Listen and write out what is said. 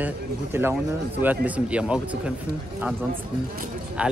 Gute Laune. Zoe hat ein bisschen mit ihrem Auge zu kämpfen. Ansonsten.